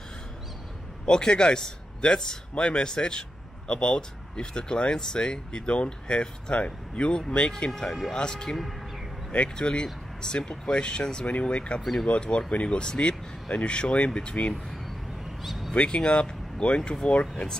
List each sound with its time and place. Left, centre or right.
1.0 s a man's voice: centre
11.8 s speech: centre
12.1 s a man's voice: left
15.4 s a sound: centre
15.7 s a man's voice: left